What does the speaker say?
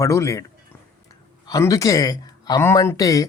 లేడు. అందుకే అమ్మంటే.